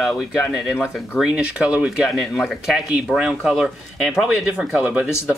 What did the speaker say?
We've gotten it in like a greenish color. We've gotten it in like a khaki brown color, and probably a different color, but this is the